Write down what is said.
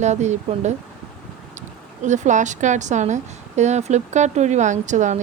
ഇരിപ്പുണ്ട്. ഇത് flash cards ആണ്. ഇത് ഫ്ലിപ്കാർട്ട് വഴി വാങ്ങിച്ചതാണ്.